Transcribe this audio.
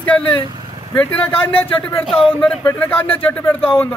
తీసుకెళ్ళి పెట్టిన కాడనే చెట్టు పెడతా ఉన్నారు, పెట్టిన కాడనే చెట్టు పెడతా ఉన్నారు.